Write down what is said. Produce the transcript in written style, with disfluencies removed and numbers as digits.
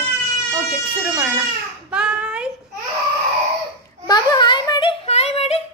Okay, ಶುರು ಮಾಡೋಣ. ಬಾಯ್ Babu, hi ಮಾಡಿ, ಹಾಯ್ ಮಾಡಿ.